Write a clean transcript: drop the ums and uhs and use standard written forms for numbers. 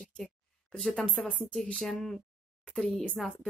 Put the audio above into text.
Těch, protože tam se vlastně těch žen, který